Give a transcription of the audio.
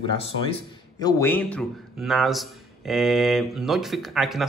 Configurações, eu entro aqui na